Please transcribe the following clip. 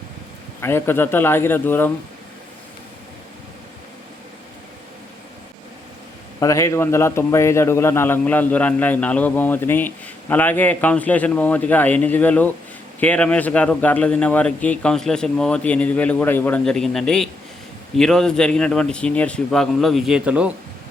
ఆ యొక్క జత లాగిన దూరం 1595 అడుగుల 4 అంగుళాల దూరాన్ని లాగి నాలుగో బహుమతిని, అలాగే కన్సలేషన్ బహుమతిగా 8,000 కె రమేష్ గారు గార్లదిన్నె వారికి కన్సలేషన్ బహుమతి 8,000 కూడా ఇవ్వడం జరిగిందండి. ఈరోజు జరిగినటువంటి సీనియర్స్ విభాగంలో విజేతలు.